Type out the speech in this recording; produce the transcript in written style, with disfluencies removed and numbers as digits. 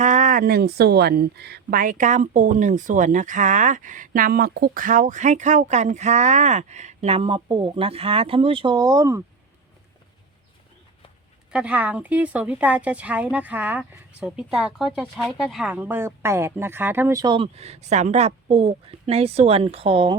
1 ส่วน ใบก้ามปู1ส่วนนะคะนำมาคลุกเคล้าให้เข้ากันค่ะนำมาปลูกนะคะท่านผู้ชม กระถางที่โสภิตาจะใช้นะคะ โสภิตาก็จะใช้กระถางเบอร์ 8 นะคะท่านผู้ชมสำหรับปลูกในส่วนของ